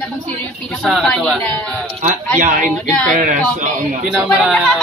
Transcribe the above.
Kung sino yung pinaka-funny na Ah, yeah, in fairness, oo nga. Pinaka